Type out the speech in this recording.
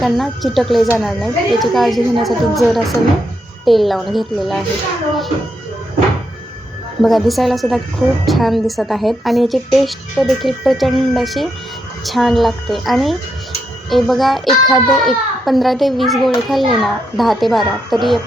एकमेकांना चिटकले जाणार नाहीत. याची काळजी घेण्यासाठी जरासं मी तेल लावून घेतलेलं आहे. बघा, दिसायला सुद्धा खूप छान दिसत आहेत आणि याची टेस्ट देखील प्रचंड अशी छान लागते. आणि हे बघा, एखादं एक 15 ते 20 गोळे खाल्ले ना, 10 ते 12 तरी.